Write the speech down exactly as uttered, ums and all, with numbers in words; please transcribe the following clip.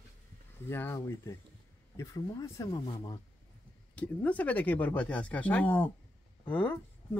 Ia uite, e frumoasă, mă, mama. Nu se vede că e bărbătească, așa? Nu. A? Nu.